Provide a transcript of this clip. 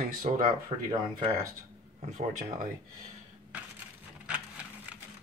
Things sold out pretty darn fast, unfortunately.